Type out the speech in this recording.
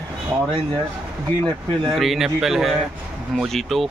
Orange है, green Apple है, green Apple है, मोजिटो।